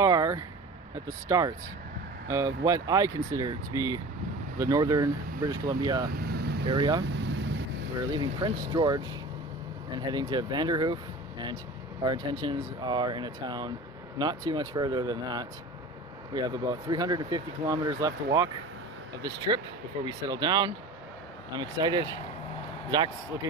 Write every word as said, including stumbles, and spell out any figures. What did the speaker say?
Are at the start of what I consider to be the northern British Columbia area. We're leaving Prince George and heading to Vanderhoof, and our intentions are in a town not too much further than that. We have about three hundred fifty kilometers left to walk of this trip before we settle down. I'm excited. Zach's looking